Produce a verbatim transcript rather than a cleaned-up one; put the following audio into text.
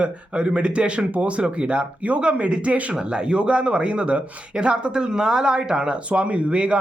ഒരു meditation പോസിലൊക്കെ ഇടാർ. Yoga meditation അല്ല. യോഗ എന്ന് പറയുന്നത് യഥാർത്ഥത്തിൽ നാലായിട്ടാണ് സ്വാമി വിവേകാനന്ദ.